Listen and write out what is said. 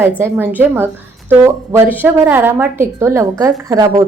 आहे, म्हणजे मग तो वर्षभर आरामात टिकतो, लवकर खराब होत.